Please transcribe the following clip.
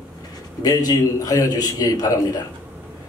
매진하여 주시기 바랍니다.